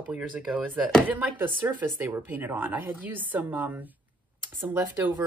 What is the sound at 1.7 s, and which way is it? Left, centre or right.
A woman's voice, right.